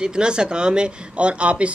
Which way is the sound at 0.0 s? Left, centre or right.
Right.